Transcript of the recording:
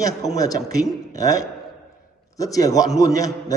Không bao giờ chạm kính. Đấy, rất chi là gọn luôn nhé. Đây.